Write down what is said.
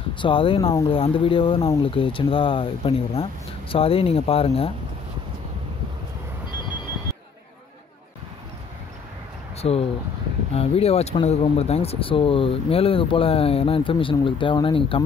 So அதையும் நான் உங்களுக்கு அந்த வீடியோவை நான் உங்களுக்கு சின்னதாக இது பண்ணி விட்றேன். ஸோ அதையும் நீங்கள் பாருங்கள். So video watch பண்ணதுக்கு ரொம்ப thanks. So மேலும் இது போல் எதனா இன்ஃபர்மேஷன் உங்களுக்கு தேவைன்னா நீங்கள் கமெண்ட்.